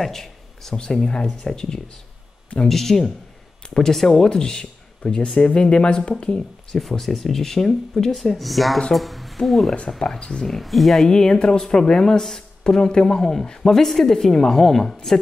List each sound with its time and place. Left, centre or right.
0.0 s a sound: centre
0.7 s speech: centre
6.8 s speech: centre
10.4 s speech: centre
11.1 s speech: centre